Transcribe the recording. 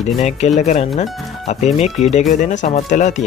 පීඩනයක් එල්ල කරන්න අපේ මේ ක්‍රීඩකයෝ දෙන්න සමත් වෙලා තියෙනවා.